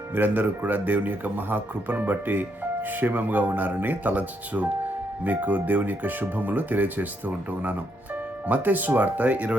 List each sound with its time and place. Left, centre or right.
0.1 s speech: right